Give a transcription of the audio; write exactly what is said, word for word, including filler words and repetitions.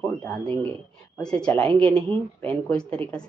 को डाल देंगे और इसे चलाएंगे नहीं, पैन को इस तरीके से।